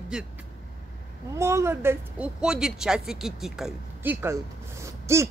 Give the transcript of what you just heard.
Молодость уходит, часики тикают, тикают, тикают.